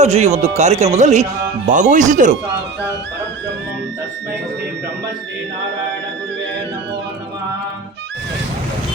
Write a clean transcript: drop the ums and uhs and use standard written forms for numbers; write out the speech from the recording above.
ಈ ಒಂದು ಕಾರ್ಯಕ್ರಮದಲ್ಲಿ ಭಾಗವಹಿಸಿದರು. ಸಾಕ್ಷಾತ್ ಪರಬ್ರಹ್ಮಂ ತಸ್ಮೈ ಶ್ರೀ ಬ್ರಹ್ಮಶ್ರೀ ನಾರಾಯಣ ಗುರುವೇ ನಮೋ ನಮಃ.